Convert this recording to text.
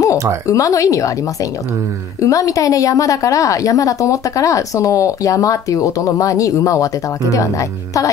も、馬の意味はありませんよと。馬みたいな山だから、山だと思ったから、その山っていう音の間に馬を当てたわけではない。ただ